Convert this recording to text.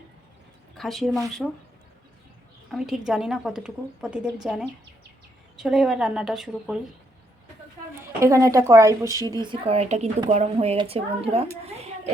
খাসির মাংস। আমি ঠিক জানি না কতটুকু, পতিদেব জানে। চলো এবার রান্নাটা শুরু করি। এখানে একটা কড়াই বসিয়ে দিয়েছি, কড়াইটা কিন্তু গরম হয়ে গেছে বন্ধুরা।